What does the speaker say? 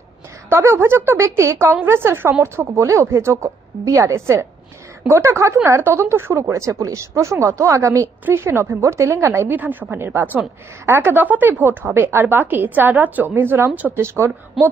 তবে অভিযুক্ত ব্যক্তি কংগ্রেসের সমর্থক বলে অভিযোগ বিআরএস এর। গোটা ঘটনার তদন্ত শুরু করেছে পুলিশ। প্রসঙ্গত, আগামী 30শে নভেম্বর তেলেঙ্গানায় বিধানসভা নির্বাচন। এক দফাতেই ভোট হবে। আর বাকি 4 রাজ্য মিজোরাম, ছত্তিশগড়,